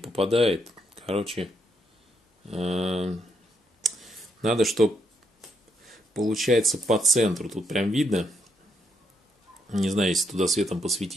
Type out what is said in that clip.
Попадает. Короче, надо, чтобы получается по центру. Тут прям видно. Не знаю, если туда светом посветить.